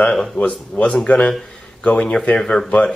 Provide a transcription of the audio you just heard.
Wasn't gonna go in your favor, but